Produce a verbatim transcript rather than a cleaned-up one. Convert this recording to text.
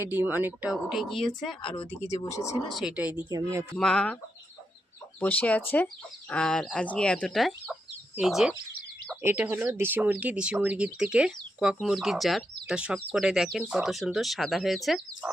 ডিম অনেকটা উঠে গিয়েছে, আর ওদিকে যে বসেছিল সেটা এদিকে আমি মা বসে আছে। আর আজকে এতটাই। এই যে এটা হলো দেশি মুরগি, দেশি মুরগির থেকে কক মুরগির জাত। তা সব করে দেখেন কত সুন্দর সাদা হয়েছে।